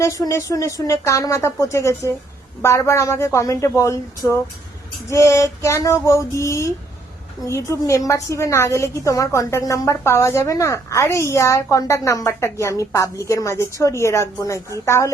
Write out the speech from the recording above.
শুনে শুনে শুনে কান মাথা পচে গেছে। বারবার আমাকে কমেন্টে বলছো যে কেন বৌদি ইউটিউব মেম্বারশিপে না গেলে কি তোমার কন্ট্যাক্ট নাম্বার পাওয়া যাবে না? আরে ইয়ার, কন্ট্যাক্ট নাম্বারটা কি আমি পাবলিকের মাঝে ছড়িয়ে রাখবো নাকি? তাহলে।